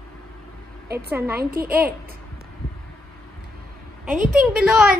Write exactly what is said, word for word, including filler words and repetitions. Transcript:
It's a ninety-eight. Anything below a